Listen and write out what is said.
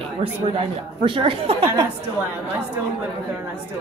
We're dying for sure. And I still am. I still live with her and I still.